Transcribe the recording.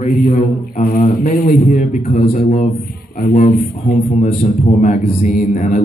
Radio, mainly here because I love Homefulness and Poor Magazine, and I